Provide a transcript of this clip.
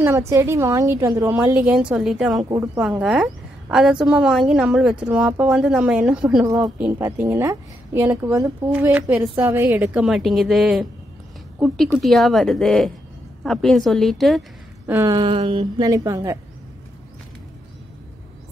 நம்ம செடி வாங்கிட்டு வந்துடுவோம், மல்லிகைன்னு சொல்லிட்டு அவங்க கொடுப்பாங்க. அதை சும்மா வாங்கி நம்மளும் வச்சுருவோம். அப்போ வந்து நம்ம என்ன பண்ணுவோம் அப்படின்னு பார்த்தீங்கன்னா, எனக்கு வந்து பூவே பெருசாகவே எடுக்க மாட்டேங்குது, குட்டி குட்டியாக வருது அப்படின்னு சொல்லிட்டு நினைப்பாங்க.